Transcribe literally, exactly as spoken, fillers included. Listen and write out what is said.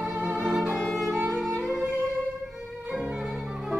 (no speech)